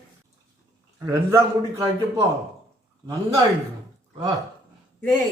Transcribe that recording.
എല്ലാം കൂടി കഴിച്ചപ്പോ നന്നായിരിക്കും. ആ. ഇതേ.